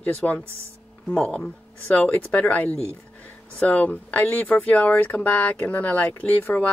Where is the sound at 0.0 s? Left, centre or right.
Left.